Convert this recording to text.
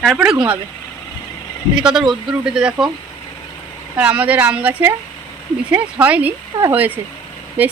তারপরে ঘুমাবে। এই কত রোদ্দুর উঠেছে দেখো। আর আমাদের আম গাছে বিশেষ হয়নি, তবে হয়েছে বেশ।